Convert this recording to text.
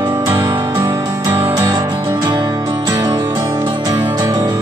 (no speech)